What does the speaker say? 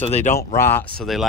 So they don't rot, so they last.